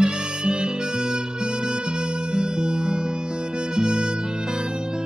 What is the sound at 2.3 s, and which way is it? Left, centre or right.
Music, right.